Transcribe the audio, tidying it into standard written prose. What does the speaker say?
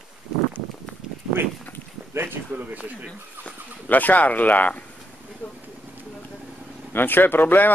Quindi, leggi quello che c'è scritto. La ciarla. Non c'è problema.